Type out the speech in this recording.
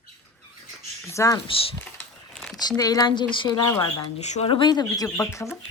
Güzelmiş. İçinde eğlenceli şeyler var bence. Şu arabayı da bir bakalım.